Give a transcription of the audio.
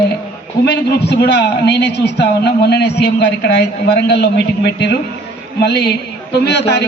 Women groups కూడా నేనే చూస్తూ ఉన్నా. మొన్ననే సీఎం గారు ఇక్కడ వరంగల్లో మీటింగ్ పెట్టారు. మళ్ళీ 9వ తారీఖు.